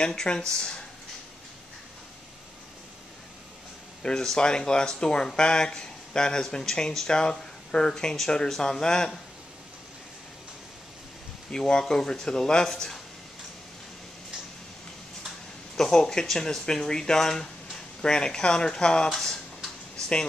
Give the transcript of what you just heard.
Entrance. There's a sliding glass door in back. That has been changed out. Hurricane shutters on that. You walk over to the left. The whole kitchen has been redone. Granite countertops, stainless.